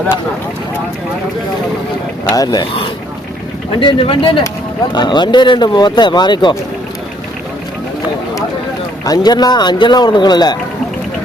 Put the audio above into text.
അതന്നെ. വണ്ടി രണ്ട് മൊത്തം മാറിക്കോ. അഞ്ചെണ്ണ അവിടെ നിൽക്കണല്ലേ?